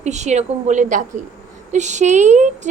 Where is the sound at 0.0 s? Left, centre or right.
Right.